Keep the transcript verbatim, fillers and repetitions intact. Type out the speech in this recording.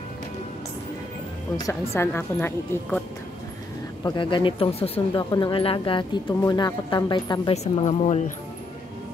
Kung saan-saan ako naiikot. Pag ganitong susundo ako ng alaga, dito muna ako tambay-tambay sa mga mall.